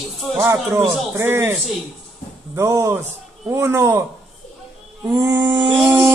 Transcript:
4, 3, 2, 1.